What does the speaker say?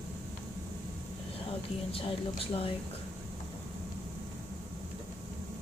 This is how the inside looks like.